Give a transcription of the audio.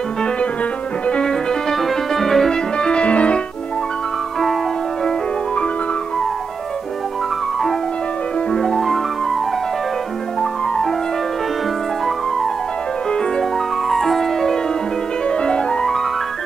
(no speech)